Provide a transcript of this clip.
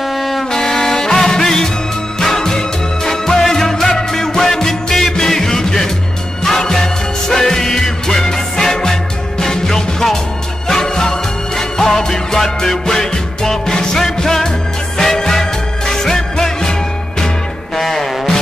I'll be where you left me when you need me again. Say when, don't call. I'll be right there where you want me. Same time, same place.